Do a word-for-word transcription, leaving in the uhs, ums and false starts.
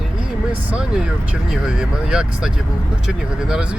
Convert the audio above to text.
І ми з Санєю в Чернігові. Я, кстати, був в Чернігові на.